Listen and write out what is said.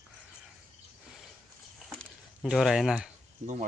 Jorai na.